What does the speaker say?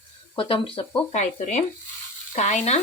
ಕೊತ್ತಂಬರಿ ಸೊಪ್ಪು, ಕಾಯಿ ತುರಿ. ಕಾಯಿನ.